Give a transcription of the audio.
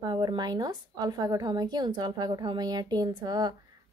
Power minus अल्फाको ठाउँमा के हुन्छ? अल्फाको ठाउँमा यहाँ 10 छ।